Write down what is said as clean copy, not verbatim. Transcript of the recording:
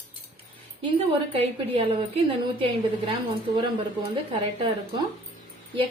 இந்த ஒரு கைப்பிடி அளவுக்கு இந்த 150 கிராம் துவரம் பருப்பு வந்து கரெக்டா இருக்கும்.